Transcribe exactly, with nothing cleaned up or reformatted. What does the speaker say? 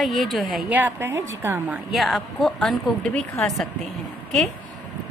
ये जो है ये आपका है जिकामा, ये आपको अनकुक्ड भी खा सकते हैं, ओके।